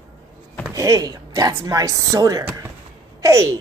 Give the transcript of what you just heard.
Hey, that's my soda. Hey,